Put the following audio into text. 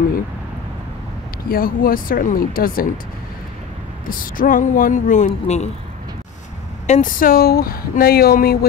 Yahuwah certainly doesn't. The strong one ruined me. And so Naomi was